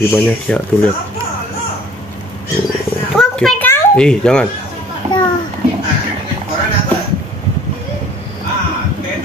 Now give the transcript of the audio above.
Banyak ya, tuh lihat. Tuh, aku pegang. Ih, jangan.